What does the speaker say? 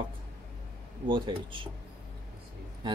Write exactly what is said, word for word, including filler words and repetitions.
Voltage.